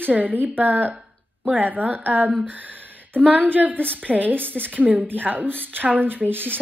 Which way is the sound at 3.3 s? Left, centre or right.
Right.